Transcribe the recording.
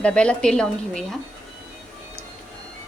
डब्याला तेल लावून घेऊया.